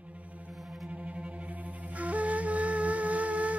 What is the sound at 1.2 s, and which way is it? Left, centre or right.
Flute, right.